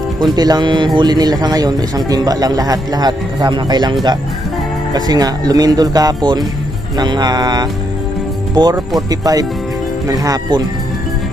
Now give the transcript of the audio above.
Kunti lang huli nila sa ngayon, isang timba lang lahat-lahat kasama kay Langga. Kasi nga lumindol kahapon ng 4:45 ng hapon.